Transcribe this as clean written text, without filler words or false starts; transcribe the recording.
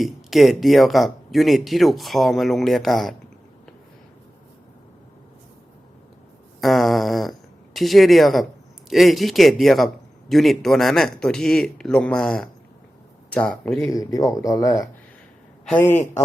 เกรดเดียวกับ unit ที่ถูก call มาลง rear guard ที่ชื่อเดียวกับ เอ้ยที่เกรดเดียวกับ unit ตัวนั้นน่ะ ตัวที่ลงมาจากวิธีอื่นที่บอกตอนแรก ให้เอา